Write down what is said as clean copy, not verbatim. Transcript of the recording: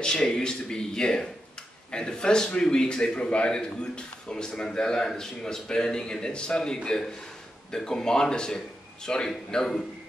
Chair used to be here. And the first 3 weeks they provided wood for Mr. Mandela and the thing was burning, and then suddenly the commander said, sorry, no wood.